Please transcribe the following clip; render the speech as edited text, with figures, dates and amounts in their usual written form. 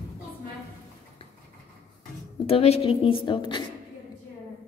No to weź kliknij stop.